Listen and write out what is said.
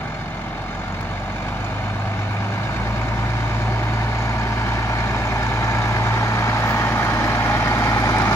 (no speech)